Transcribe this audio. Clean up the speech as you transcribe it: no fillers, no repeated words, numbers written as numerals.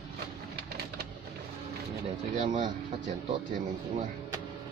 Để cho em phát triển tốt thì mình cũng.